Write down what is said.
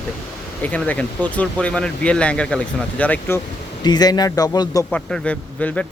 এখানে দেখেন প্রচুর পরিমাণের বিয়ের লেহেঙ্গার কালেকশন আছে। যারা একটু ডিজাইনার ডবল দোপাট্টার ভেলভেট।